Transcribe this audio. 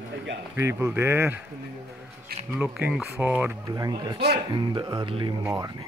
People there looking for blankets in the early morning.